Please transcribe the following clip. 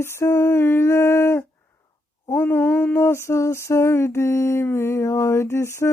Söyle onu nasıl sevdiğimi, haydi.